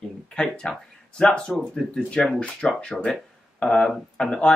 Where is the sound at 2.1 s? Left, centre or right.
Centre.